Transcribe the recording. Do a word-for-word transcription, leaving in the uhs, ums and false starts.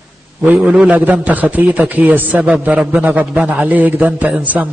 ويقولوا لك ده انت خطيتك هي السبب، ده ربنا غضبان عليك، ده انت إنسان.